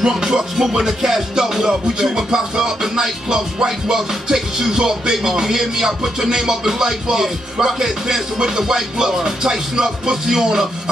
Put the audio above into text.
Rum trucks moving the cash double. We chewing pasta up in nightclubs, white rugs. Take your shoes off, baby. You hear me? I put your name up in light bulbs. Rockhead dancing with the white gloves. Tight snug pussy on her.